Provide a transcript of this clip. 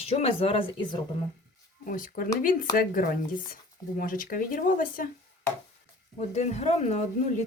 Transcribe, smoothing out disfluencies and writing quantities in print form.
Що ми зараз і зробимо? Ось корневін — це Грандіс. Бумажечка відірвалася. 1 грам на 1 літру.